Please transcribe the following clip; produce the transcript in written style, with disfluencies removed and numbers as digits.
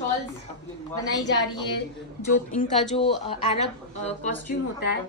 Shawls बनाई जा रही है, जो इनका जो अरब कॉस्ट्यूम होता है।